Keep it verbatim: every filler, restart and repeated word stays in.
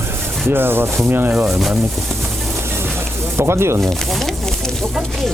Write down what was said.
이래가 두 명애가 얼마입니까? 똑같지요, 네. 똑같지.